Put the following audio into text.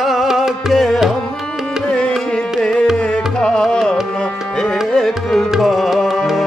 के हमने देखा न एक बार।